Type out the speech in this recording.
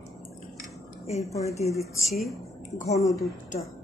এরপরে দিয়ে দিচ্ছি ঘন দুধটা।